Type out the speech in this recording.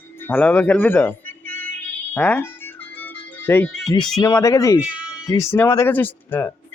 ভালোভাবে খেলবি তো? হ্যাঁ, সেই ক্রিস সিনেমা দেখেছিস? ক্রিস সিনেমা দেখেছিস? হ্যাঁ।